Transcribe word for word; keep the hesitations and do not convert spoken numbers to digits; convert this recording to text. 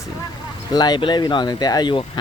ไล่ไปเลยพี่น้องตั้งแต่อายุ